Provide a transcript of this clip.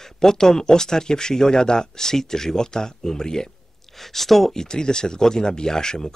Potom ostarjevši Jojada, sit života, umrije. 130 godina bijaše mu.